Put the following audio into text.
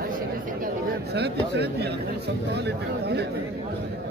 37 37 47 43۔